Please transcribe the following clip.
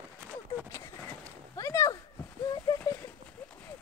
Oh no!